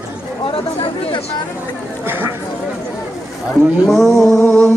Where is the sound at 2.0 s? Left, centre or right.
Right.